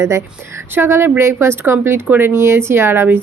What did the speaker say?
দেয়। সকালে breakfast complete করে নিয়েছি আর আমি।